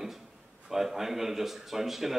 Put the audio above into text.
But I'm gonna just, so I'm just gonna.